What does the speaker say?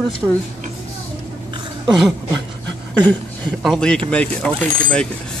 His face. I don't think he can make it. I don't think he can make it.